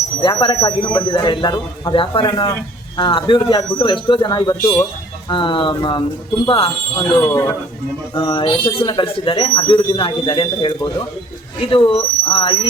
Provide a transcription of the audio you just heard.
ವ್ಯಾಪಾರಕ್ಕಾಗಿನೂ ಬಂದಿದ್ದಾರೆ ಎಲ್ಲರೂ. ಆ ವ್ಯಾಪಾರನ ಅಭಿವೃದ್ಧಿ ಆಗ್ಬಿಟ್ಟು ಎಷ್ಟೋ ಜನ ಇವತ್ತು ತುಂಬ ಒಂದು ಯಶಸ್ಸನ್ನು ಗಳಿಸಿದ್ದಾರೆ, ಅಭಿವೃದ್ಧಿನೂ ಆಗಿದ್ದಾರೆ ಅಂತ ಹೇಳ್ಬೋದು. ಇದು ಈ.